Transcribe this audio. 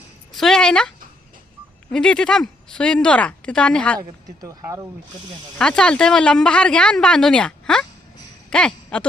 सोय आहे ना, मी देते, थांब. सुईन दोरा तिथं आणि हा. तिथं हार विकत घेणार. हा, चालतंय मग. लंबा हार घ्या आणि बांधून या. हा काय आता.